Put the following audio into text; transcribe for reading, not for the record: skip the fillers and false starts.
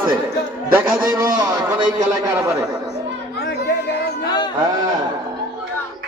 দেখা যাইব এখন এই খেলায় কারা পারে। হ্যাঁ।